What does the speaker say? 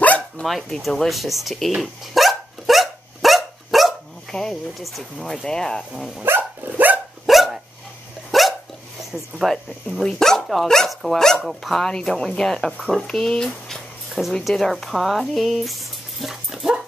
It might be delicious to eat. Okay, we'll just ignore that, won't we? But we did all just go out and go potty. Don't we get a cookie? Because we did our potties.